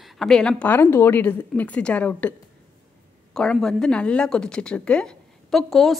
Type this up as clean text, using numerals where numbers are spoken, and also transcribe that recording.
அப்படியே எல்லாம் பறந்து ஓடிடுது மிக்சி ஜாரை விட்டு. குழம்பு வந்து நல்லா கொதிச்சிட்ருக்கு. இப்போ கோஸ்.